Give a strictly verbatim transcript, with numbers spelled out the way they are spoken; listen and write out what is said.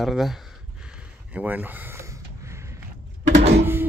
Y bueno.